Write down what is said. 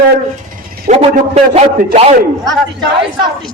উপযুক্ত শাস্তি চাই।